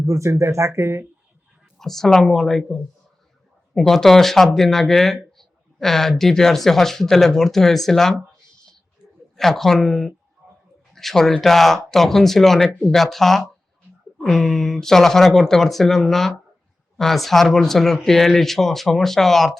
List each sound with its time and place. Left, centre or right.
0.0 s speech: right
1.8 s speech: centre
9.3 s speech: centre